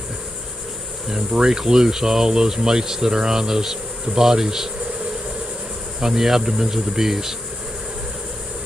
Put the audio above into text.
And break loose all those mites that are on the bodies, on the abdomens of the bees.